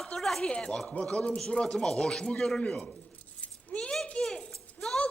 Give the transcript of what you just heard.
Abdurrahim. Bak bakalım suratıma, hoş mu görünüyor? Niye ki? Ne oldu?